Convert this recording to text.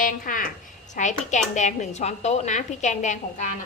งค่ะ ใช้พริกแกงแดง1ช้อนโต๊ะนะพริกแกงแดงของการ